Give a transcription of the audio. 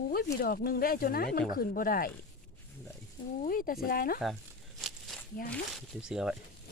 อุ้ย พี้ดอกหนึ่งได้ไอ้โจนะ มันขึ้นบ่ได้ ได้ อุ้ย แต่เสียดายเนาะ ค่ะ ยามเนาะ ติดเสื้อไว้